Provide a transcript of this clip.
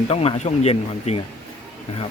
ต้องมาช่วงเย็นความจริงอะนะครับ